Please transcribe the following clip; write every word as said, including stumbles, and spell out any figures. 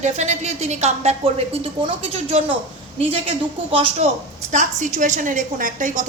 Definitely তিনি come back করবে, কিন্তু কোনো কিছুর জন্য নিজেকে দুঃখ, কষ্ট, স্টাক সিচুয়েশনে রেখো না, একটাই কথা।